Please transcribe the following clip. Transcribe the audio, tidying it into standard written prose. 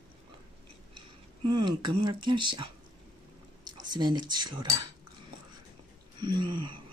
སྒོར་མོ་500་ཤག་སི་པན་རིགས་ཤིག་ལོ་ར།